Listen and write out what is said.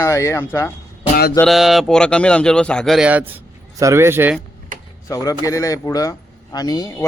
आहे आमचा, पण आज जरा पोरा कमी आहेत आमच्याबरोबर. सागर आहे आज, सर्वेश आहे, सौरभ गेलेला आहे पुढं आणि.